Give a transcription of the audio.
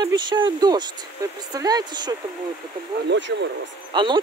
Обещают дождь. Вы представляете, что это будет? Это будет... А ночью мороз. А ночью